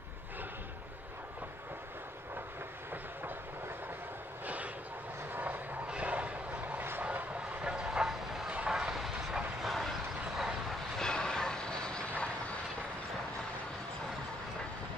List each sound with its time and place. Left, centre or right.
5.3 s vehicle: right
7.0 s train: right
8.5 s vehicle: centre
11.0 s vehicle: centre